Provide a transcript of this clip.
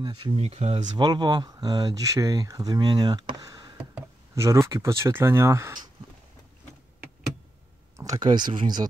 Filmik z Volvo. Dzisiaj wymienię żarówki podświetlenia. Taka jest różnica.